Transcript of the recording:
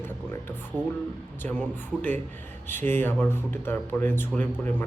থাকুন। একটা ফুল যেমন ফুটে, সে আবার ফুটে, তারপরে ঝরে পড়ে।